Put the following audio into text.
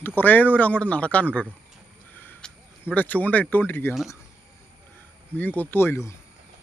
ഇത് കുറേ ദൂരം അങ്ങോട്ട് നടക്കാനുണ്ട് കേട്ടോ. ഇവിടെ ചൂണ്ട ഇട്ടുകൊണ്ടിരിക്കുകയാണ്. മീൻ കൊത്തുമല്ലോ.